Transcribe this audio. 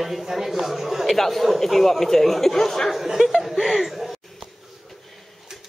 If you want me to. Yeah, sure.